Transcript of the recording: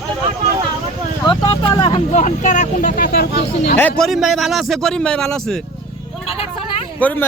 করিম ভাই ভালো আছে, করিম ভাই ভালো আছে, করিম ভাই।